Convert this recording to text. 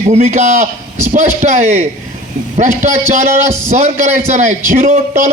भूमिका स्पष्ट आहे. भ्रष्टाचाराला सहन करायचं नाही. झिरो.